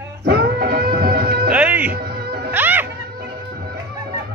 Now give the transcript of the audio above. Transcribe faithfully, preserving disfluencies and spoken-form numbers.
Hey!